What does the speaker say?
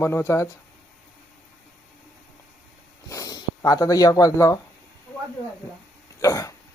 बनवायचं आज? आता तर 1 वाजला. वाजला.